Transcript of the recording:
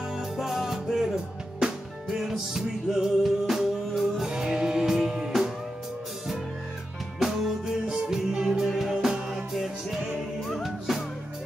Bye, baby, been a sweet love. Yeah. Know this feeling I can't change.